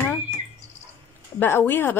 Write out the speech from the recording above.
بقويها.